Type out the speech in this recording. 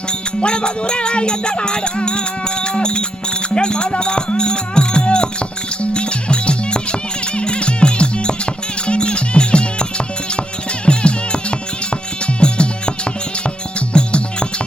வடமதுரை எந்த நாடா என் மாதவா.